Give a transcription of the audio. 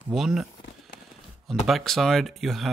1. On the back side you